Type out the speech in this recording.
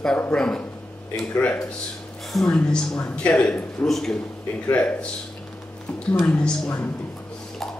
Barrett Browning. Incorrect. -1. Kevin. Ruskin. Incorrect. -1.